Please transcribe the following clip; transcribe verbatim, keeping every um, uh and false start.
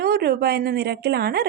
രൂപ എന്ന നിരക്കിലാണ്.